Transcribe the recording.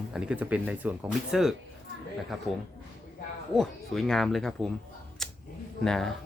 อันนี้ก็จะเป็นในส่วนของมิกเซอร์ นะครับผม โอ้สวยงามเลยครับผม นะ